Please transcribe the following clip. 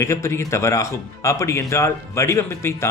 மிகப்பெரிய தவறாகும். அப்படி என்றால் வடிவமைப்பை